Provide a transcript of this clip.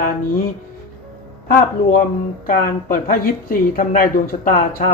นี้ ภาพรวมการเปิดไพ่ยิปซีทำนายดวงชะตาชา